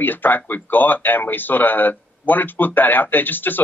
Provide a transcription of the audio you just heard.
Track we've got, and we sort of wanted to put that out there just to sort